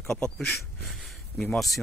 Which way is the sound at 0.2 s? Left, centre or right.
Centre.